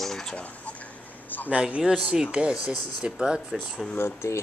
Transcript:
Now you see this. This is the bug fix from the.